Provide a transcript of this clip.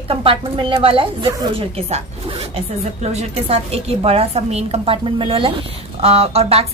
Compartment मिलने वाला है जिप क्लोजर के साथ, ऐसे जिप क्लोजर के साथ एक ये बड़ा सा मेन कंपार्टमेंट मिलने वाला है। और बैक।